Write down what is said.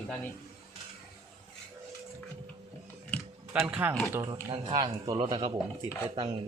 ด้านนี้ ด้านข้างของตัวรถ ด้านข้างตัวรถนะครับผมติดไว้ตั้ง